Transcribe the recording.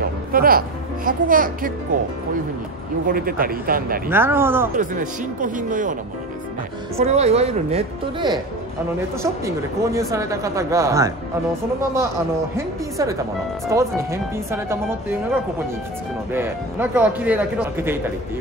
ただ箱が結構こういうふうに汚れてたり傷んだり。なるほど。そうですね、新古品のようなものですね。これはいわゆるネットでネットショッピングで購入された方が、はい、そのまま返品されたもの、使わずに返品されたものっていうのがここに行き着くので、中は綺麗だけど開けていたりっていう。